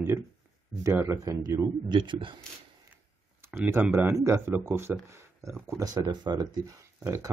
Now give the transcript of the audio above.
Jedhu daarra kan jiru jechuudha. Inni kan biraan gaaffii lakkoofsa 13ffaa irratti.